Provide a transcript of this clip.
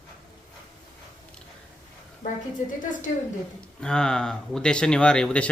बाकीचे तिथंच ठेवून देते. हां, उद्या शनिवार आहे, उद्या.